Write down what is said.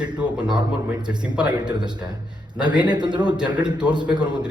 ಒಬ್ಬ normal mind set, simple ಆಗಿ ಹೇಳ್ತಿರೋದಷ್ಟೇ. ನಾವೇನೇ ತಂದ್ರು ಜನಗಳಿಗೆ ತೋರಿಸ್ಬೇಕು ಅನ್ನೋ ಒಂದು.